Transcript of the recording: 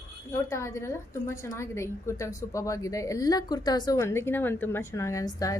ನೋಡ್ತಾ ಇದ್ದೀರಲ್ಲ, ತುಂಬ ಚೆನ್ನಾಗಿದೆ ಈ ಕುರ್ತಾ, ಸೂಪರ್ ಆಗಿದೆ. ಎಲ್ಲ ಕುರ್ತಾಸು ಒಂದಕ್ಕಿಂತ ಒಂದು ತುಂಬ ಚೆನ್ನಾಗಿ ಅನಿಸ್ತಾ ಇದೆ.